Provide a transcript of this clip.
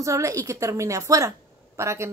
Y que termine afuera, para que